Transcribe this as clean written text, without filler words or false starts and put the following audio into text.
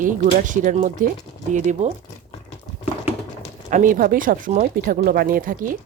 এই গুঁড়ার শিরার মধ্যে দিয়ে দেব। আমি এভাবেই সবসময় পিঠাগুলো বানিয়ে থাকি।